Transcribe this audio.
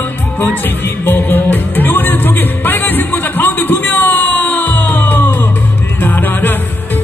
거지기 먹어. 이번에는 저기 빨간색 모자 가운데 두 명. 라라라.